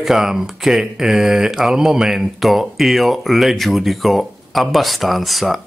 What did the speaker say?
Cam che al momento io le giudico abbastanza.